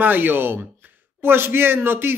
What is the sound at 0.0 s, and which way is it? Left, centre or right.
Speech, right.